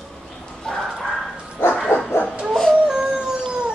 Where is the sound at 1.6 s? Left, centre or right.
Left.